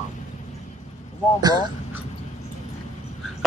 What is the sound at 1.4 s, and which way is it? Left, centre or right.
Speech, centre.